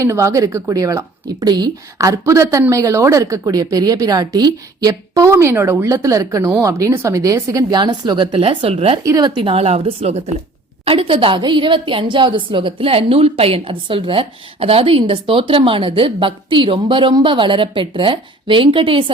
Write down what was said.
இருக்கக்கூடியவளாம். இப்படி அற்புத தன்மைகளோட இருக்கக்கூடிய பெரிய பிராட்டி எப்பவும் என்னோட உள்ளத்துல இருக்கணும் அப்படின்னு சுவாமி தேசிகன் தியான ஸ்லோகத்துல சொல்றார் 24வது ஸ்லோகத்துல. அடுத்ததாக 25வது ஸ்லோகத்துல நூல் பயன் அது சொல்றார். அதாவது இந்த ஸ்தோத்திரமானது பக்தி ரொம்ப ரொம்ப வளர பெற்ற வெங்கடேச